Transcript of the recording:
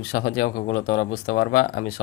সহজে অঙ্কগুলো তোমরা বুঝতে পারবা। আমি।